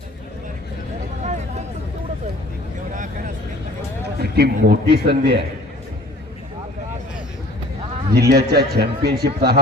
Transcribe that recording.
किती मोठी संधी आहे. जिल्ह्याच्या चॅम्पियनशिपचा हा.